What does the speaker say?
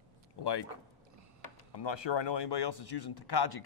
Like, I'm not sure I know anybody else that's using Takaji